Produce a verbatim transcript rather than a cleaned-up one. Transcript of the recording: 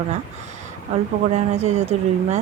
না, অল্প করে আনা হয়েছে যেহেতু রুই মাছ।